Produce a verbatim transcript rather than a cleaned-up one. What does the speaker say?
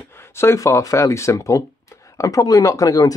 So far, fairly simple. I'm probably not gonna go into